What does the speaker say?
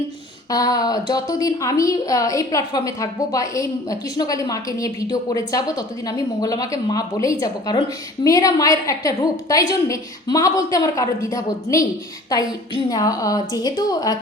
যতদিন আমি এই প্ল্যাটফর্মে থাকবো বা এই কৃষ্ণকালী মাকে নিয়ে ভিডিও করে যাব, ততদিন আমি মঙ্গলা মাকে মা বলেই যাব, কারণ মেয়েরা মায়ের একটা রূপ, তাই জন্যে মা বলতে আমার কারো দ্বিধাবোধ নেই। তাই যেহেতু